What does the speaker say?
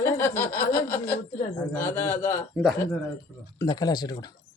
Allergy ஒத்துக்காது. அதான் அதான். இந்த கலர் சீட்டு கொடு.